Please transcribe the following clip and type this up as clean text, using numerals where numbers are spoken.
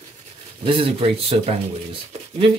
This is a great soap anyways.